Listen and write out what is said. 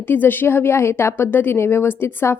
ती जशी हवी आहे त्या पद्धतीने व्यवस्थित साफ.